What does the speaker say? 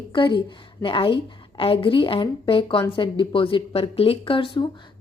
કરી અને "I agree and pay consent deposit" પર ક્લિક કરશું.